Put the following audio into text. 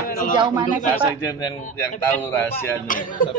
Sejauh mana sih Pak Sekjen yang tahu rahasianya.